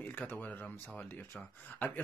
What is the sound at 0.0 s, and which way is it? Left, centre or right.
Speech, left.